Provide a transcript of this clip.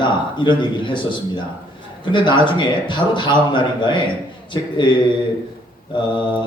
이런 얘기를 했었습니다. 근데 나중에 바로 다음 날인가에.